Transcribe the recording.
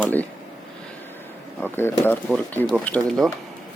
ওকে, তারপর কি বক্সটা দিল?